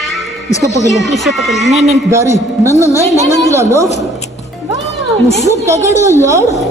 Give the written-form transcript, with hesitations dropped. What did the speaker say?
इसको पकड़ लो, इसे पकड़ लो। नहीं नहीं गाड़ी, नहीं नहीं नहीं नहीं दिला लो। मुझसे क्या कर रहे हो यार?